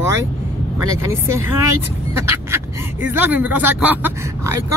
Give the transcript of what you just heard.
Boy, Malik, can you say hi? He's laughing because I call.